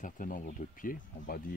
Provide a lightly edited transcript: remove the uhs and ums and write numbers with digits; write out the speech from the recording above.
Certain nombre de pieds, on va dire.